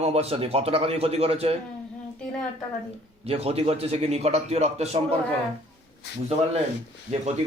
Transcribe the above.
অমাবস্যা দিয়ে কত টাকা দিয়ে ক্ষতি করেছে? 3000 টাকা দিয়ে। যে ক্ষতি করছে সে কি নিকটাত্মীয় রক্তের সম্পর্ক? হ্যাঁ। বুঝতে পারলেন? যে ক্ষতি।